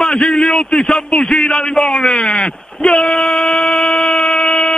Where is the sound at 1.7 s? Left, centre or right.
Left.